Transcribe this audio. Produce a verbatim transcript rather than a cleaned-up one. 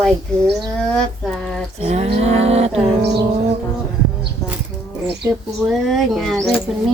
วยเถิดสาธุ สาธุ เกิดเด้อปู่เอ้ยงาเด้อเพิ่นมี